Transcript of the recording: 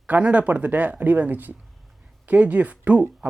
கன்னட படத்திட்ட அடி வாங்குச்சு. KGF 2.